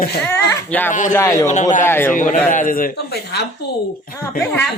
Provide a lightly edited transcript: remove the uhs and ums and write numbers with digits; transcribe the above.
ย่าพูดได้อยู่ พูดได้อยู่ พูดได้ ต้องไปถามปู่ ไปถาม